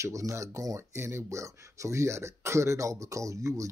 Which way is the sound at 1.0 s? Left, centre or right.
Right.